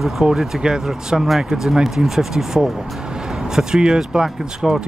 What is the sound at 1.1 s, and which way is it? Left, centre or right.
Speech, centre.